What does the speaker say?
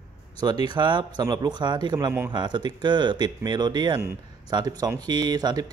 สวัสดีครับสำหรับลูกค้าที่กำลังมองหาสติกเกอร์ติดเมโลเดียน 32 คีย์